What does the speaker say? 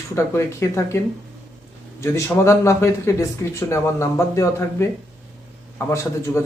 ফোঁটা করে খেয়ে থাকেন। যদি সমাধান না হয়ে থাকে, ডেসক্রিপশনে আমার নাম্বার দেওয়া থাকবে, আমার সাথে যোগাযোগ।